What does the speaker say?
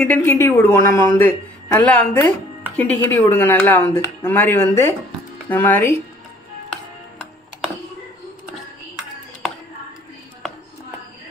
கிண்டி கிண்டி விடுவோம். நம்ம வந்து நல்லா வந்து கிண்டி கிண்டி விடுங்க. நல்லா வந்து இந்த மாதிரி வந்து இந்த மாதிரி.